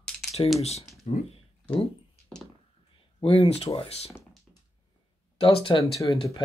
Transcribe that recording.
Twos. Ooh. Wounds twice. Does turn 2 into